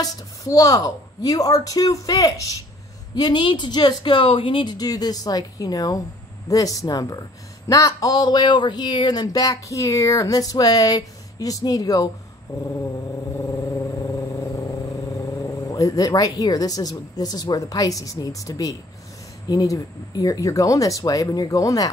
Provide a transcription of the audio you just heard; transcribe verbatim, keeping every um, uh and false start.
Flow. You are two fish. You need to just go, you need to do this like, you know, this number. Not all the way over here and then back here and this way. You just need to go right here. This is, this is where the Pisces needs to be. You need to, you're, you're going this way, but you're going that